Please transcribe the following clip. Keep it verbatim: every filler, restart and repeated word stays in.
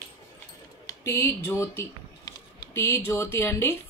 Tea జ్యోతి, tea జ్యోతి అండి.